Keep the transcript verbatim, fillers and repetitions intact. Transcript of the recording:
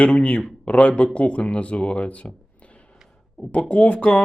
Дерунів. Райбекохен називається. Упаковка.